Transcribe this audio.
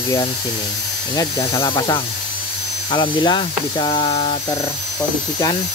Bagian sini. Ingat, jangan salah pasang. Alhamdulillah bisa terkondisikan.